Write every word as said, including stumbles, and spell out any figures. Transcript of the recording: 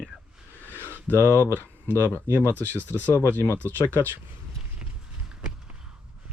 Dobra, dobra, nie ma co się stresować, nie ma co czekać.